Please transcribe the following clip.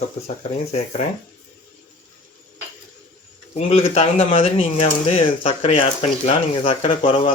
Cup சர்க்கரையும் சேர்க்குறேன். உங்களுக்கு தகுந்த மாதிரி நீங்கள் வந்து சர்க்கரையை ஆட் பண்ணிக்கலாம். நீங்கள் சர்க்கரை குறவாக.